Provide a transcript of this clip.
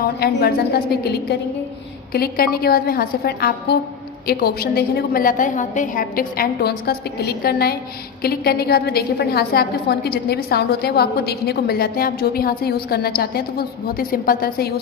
Sound and version का, इस पर क्लिक करेंगे। क्लिक करने के बाद में यहाँ से फ्रेंड आपको एक ऑप्शन देखने को मिल जाता है, यहाँ पे haptics and tones का, इस पर क्लिक करना है। क्लिक करने के बाद में देखिए फ्रेंड यहाँ से आपके फ़ोन के जितने भी साउंड होते हैं वो आपको देखने को मिल जाते हैं। आप जो भी यहाँ से यूज़ करना चाहते हैं तो वो बहुत ही सिंपल तरह से यूज़।